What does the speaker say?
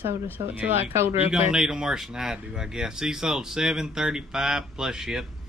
So it's a lot colder up there. You're going to need them worse than I do, I guess. These sold $7.35 plus ship.